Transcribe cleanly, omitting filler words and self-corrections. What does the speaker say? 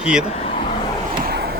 Хід.